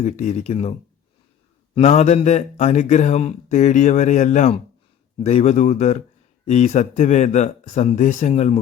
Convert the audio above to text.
കിട്ടിയിരിക്കുന്നു. നാഥന്റെ അനുഗ്രഹം തേടിയവരെയെല്ലാം ദൈവദൂതർ ഈ സത്യവേദ സന്ദേശങ്ങൾ.